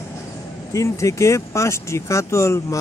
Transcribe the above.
3 থেকে 5টি কাতল।